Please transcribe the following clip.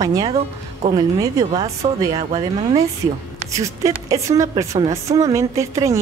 Acompañado con el medio vaso de agua de magnesio. Si usted es una persona sumamente estreñida,